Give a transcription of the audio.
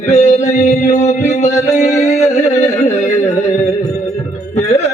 ಬೇಲಯ್ಯೋ ಪಿತನೇ.